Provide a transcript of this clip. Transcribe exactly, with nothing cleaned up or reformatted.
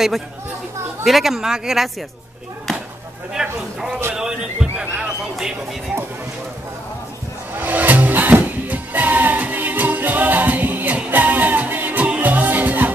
Ahí voy. Dile que mamá que gracias. Mira con todo el hoy no encuentra nada, Paul.